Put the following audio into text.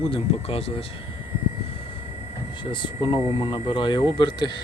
Будемо показувати. Зараз по-новому набирає оберти.